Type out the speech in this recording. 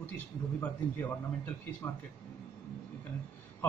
প্রতি রবিবার দিন যে ornamental fish market এখানে।